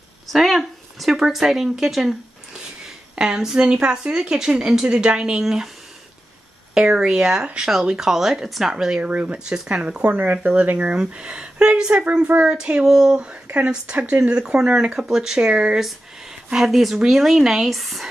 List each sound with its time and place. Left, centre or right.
0.3 s speech: centre
3.2 s a woman's voice: centre
6.7 s a woman's voice: centre
9.0 s speech: right
12.8 s a woman's voice: centre
14.3 s a woman's voice: centre